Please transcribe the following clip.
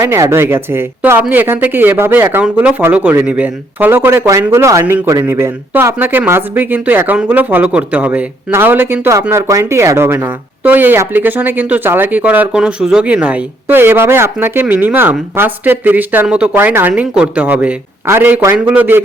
Add হয়ে গেছে। তো আপনি এখান থেকে এভাবে অ্যাকাউন্টগুলো ফলো করে নেবেন, ফলো করে কয়েনগুলো আর্নিং করে নেবেন। তো আপনাকে মাস্ট বি কিন্তু অ্যাকাউন্টগুলো ফলো করতে হবে, না হলে কিন্তু আপনার কয়েনটি অ্যাড হবে না। তো এই অ্যাপ্লিকেশনে কিন্তু চালাকি করার কোনো সুযোগই নাই। তো এভাবে আপনাকে মিনিমাম ফার্স্টে 30টার মতো কয়েন আর্নিং করতে হবে। আর এই কয়েনগুলো দিয়ে